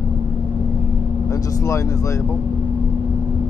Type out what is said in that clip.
And just line zajebał.